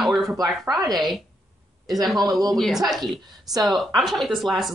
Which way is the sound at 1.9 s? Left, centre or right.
Centre.